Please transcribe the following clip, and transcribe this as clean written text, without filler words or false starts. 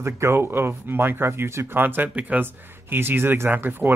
The GOAT of Minecraft YouTube content because he sees it exactly for what